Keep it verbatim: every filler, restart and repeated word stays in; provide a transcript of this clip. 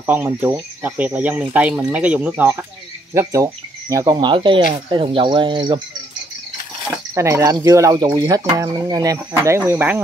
Con mình chuộng, đặc biệt là dân miền Tây mình mấy cái vùng nước ngọt á, rất chuộng. Nhờ con mở cái cái thùng dầu gum. Cái này là anh chưa lau chùi gì hết nha anh em, anh để nguyên bản.